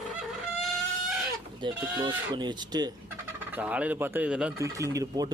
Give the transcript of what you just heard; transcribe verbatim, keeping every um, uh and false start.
இதை எடுத்து க்ளோஸ் பண்ணி வச்சுட்டு காலையில் பார்த்தா இதெல்லாம் தூக்கி இங்கிட்டு போட்டு.